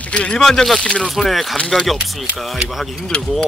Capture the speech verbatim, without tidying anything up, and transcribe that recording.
그냥 일반 장갑 끼면 손에 감각이 없으니까 이거 하기 힘들고.